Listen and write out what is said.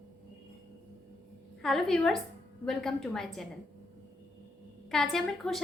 Hello viewers, welcome to my channel. কাঁচা আমের খোসা।